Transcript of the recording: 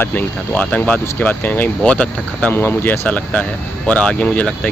नहीं था। तो आतंकवाद उसके बाद कहीं ना कहीं बहुत हद तक ख़त्म हुआ मुझे ऐसा लगता है। और आगे मुझे लगता है।